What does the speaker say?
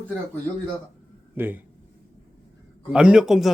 그래갖고 여기다가 네. 압력 검사.